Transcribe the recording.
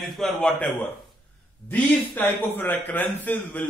Square, whatever. These type of recurrences will